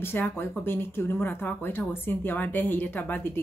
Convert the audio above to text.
Mbica yakwa gĩkombe-inĩ kĩu nĩ mũrata wakwa wĩtagwo Cynthia wandeheire ta birthday.